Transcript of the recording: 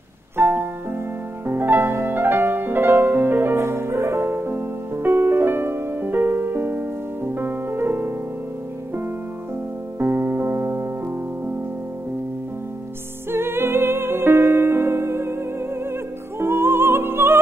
(no speech)